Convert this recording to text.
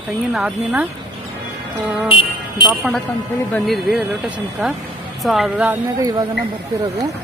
ತಂಗಿನ ಆದ್ನಿನ ಡ್ರಾಪ್ ಮಾಡಕ್ಕಂತ ಹೇಳಿ ಬಂದಿದ್ವಿ ರೈಲ್ವೆ ಸ್ಟೇಷನ್ಕ. ಸೊ ಅದಾದ್ಮ್ಯಾಗ ಇವಾಗನ ಬರ್ತಿರೋದು.